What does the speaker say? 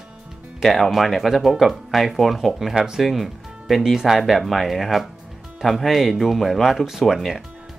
แกะออกมาเนี่ยก็จะพบกับ iPhone 6 นะครับ ซึ่งเป็นดีไซน์แบบใหม่นะครับ ทำให้ดูเหมือนว่าทุกส่วนเนี่ย